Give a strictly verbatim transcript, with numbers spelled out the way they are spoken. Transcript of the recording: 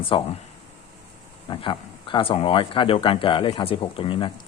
สอง นะครับ ค่า สองร้อย ค่าเดียวกันกับเลขฐาน สิบหก ตรงนี้นะ